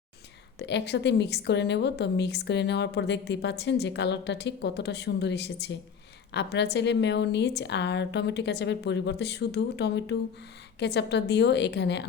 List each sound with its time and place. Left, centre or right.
0.6 s a woman's voice: left